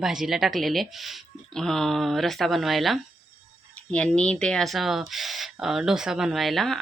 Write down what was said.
भाजीला टाकलेले रस्सा बनवायला, यांनी ते असं डोसा बनवायला.